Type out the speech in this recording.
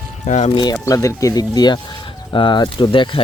আমি আপনাদেরকে দিক দিয়ে একটু দেখাই।